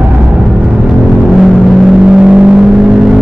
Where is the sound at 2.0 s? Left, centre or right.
Centre.